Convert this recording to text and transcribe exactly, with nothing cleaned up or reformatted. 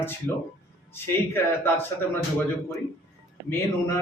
ছিল, সেই আহ, তার সাথে আমরা যোগাযোগ করি। মেন ওনার।